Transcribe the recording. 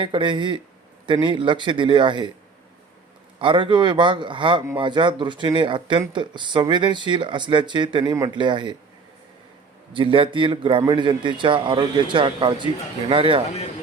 कडेही त्यांनी लक्ष दिले आहे. आरोग्य विभाग हा माझ्या दृष्टीने अत्यंत संवेदनशील असल्याचे त्यांनी म्हटले आहे. जिल्ह्यातील ग्रामीण जनतेच्या आरोग्याच्या काळजी घेणाऱ्या.